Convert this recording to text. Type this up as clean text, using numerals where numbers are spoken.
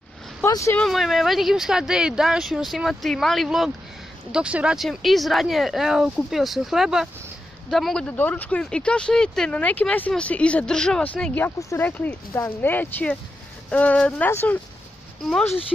Pozdrav svima, moje ime je Vojnik Games HD i danas ću snimati mali vlog dok se vraćam iz radnje. Evo, kupio sam hleba da mogu da doručkujem i kao što vidite, na nekim mestima se i zadržava sneg, iako su rekli da neće. Ne znam, možda će.